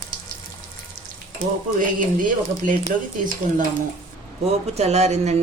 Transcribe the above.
పోపు వేగింది, ఒక ప్లేట్లోకి తీసుకుందాము. పోపు చల్లారిందండి.